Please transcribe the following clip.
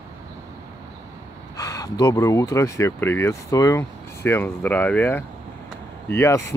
Доброе утро, всех приветствую, всем здравия. Я